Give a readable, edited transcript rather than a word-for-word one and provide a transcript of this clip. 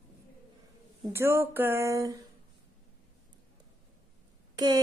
Joker. K.